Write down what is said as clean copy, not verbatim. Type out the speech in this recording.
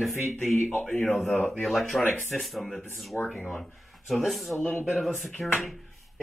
Defeat the electronic system that this is working on. So this is a little bit of a security.